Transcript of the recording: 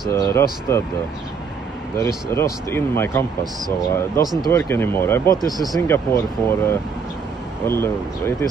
Rusted. There is rust in my compass, so it doesn't work anymore. I bought this in Singapore for, well, it is.